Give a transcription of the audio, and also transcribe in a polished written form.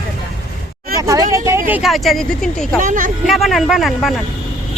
এটা খাও, এটাই খাও, আচ্ছা, দু তিনটেই খাও। না, বানান বানান বানান।